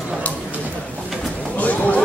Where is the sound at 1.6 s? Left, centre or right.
Left.